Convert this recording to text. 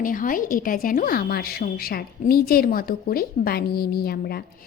মনে হয় এটা যেন আমার সংসার, নিজের মতো করে বানিয়ে নিই আমরা।